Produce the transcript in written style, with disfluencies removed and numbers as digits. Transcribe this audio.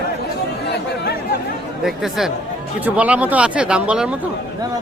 দেখতেছেন, কিছু বলার মতো আছে? দাম বলার মতো?